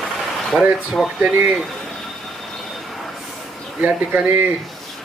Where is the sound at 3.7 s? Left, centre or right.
Right.